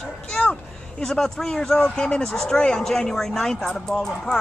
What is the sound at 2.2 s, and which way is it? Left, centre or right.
Speech, centre.